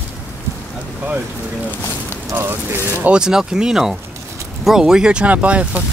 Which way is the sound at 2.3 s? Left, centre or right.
Right.